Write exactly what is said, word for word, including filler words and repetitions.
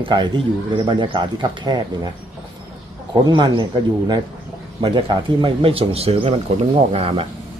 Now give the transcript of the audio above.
ไก่ที่อยู่ในบรรยากาศที่คับแคบเนี่ยนะ ขนมันเนี่ยก็อยู่ใน บรรยากาศที่ไม่ไม่ส่งเสริมให้มันขนมันงอกงามอ่ะ